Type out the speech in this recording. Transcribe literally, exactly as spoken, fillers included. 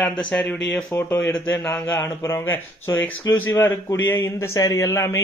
அந்த சாரியுடைய போட்டோ எடுத்து நாங்க அனுப்புறோங்க. ஸோ எக்ஸ்க்ளூசிவா இருக்கக்கூடிய இந்த சாரி எல்லாமே.